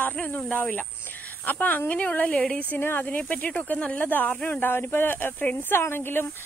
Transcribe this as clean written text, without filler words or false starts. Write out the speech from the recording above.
ധാരണയൊന്നും ഉണ്ടാവില്ല. അപ്പം അങ്ങനെയുള്ള ലേഡീസിന് അതിനെ പറ്റിയിട്ടൊക്കെ നല്ല ധാരണ ഉണ്ടാവും. ഇപ്പോൾ ഫ്രണ്ട്സ് ആണെങ്കിലും.